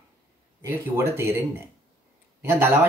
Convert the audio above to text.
ඒක කිව්වට තේරෙන්නේ නැහැ. නිකන් දල.